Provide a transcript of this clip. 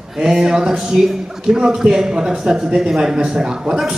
私着物着て私たち出てまいりましたが、私。